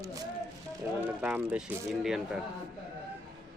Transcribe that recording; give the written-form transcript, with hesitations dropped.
এজন্য দাম বেশি ইন্ডিয়ানটার।